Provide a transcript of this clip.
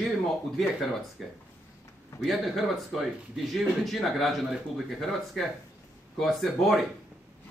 Živimo u dvije Hrvatske. U jednoj Hrvatskoj gdje živi većina građana Republike Hrvatske koja se bori.